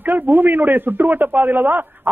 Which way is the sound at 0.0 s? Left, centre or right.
Right.